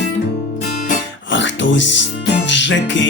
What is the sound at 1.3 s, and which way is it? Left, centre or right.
Music, left.